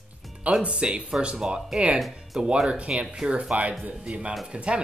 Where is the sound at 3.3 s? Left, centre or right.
Right.